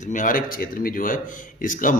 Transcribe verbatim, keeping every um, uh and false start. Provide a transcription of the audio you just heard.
में, हर एक क्षेत्र में जो है इसका।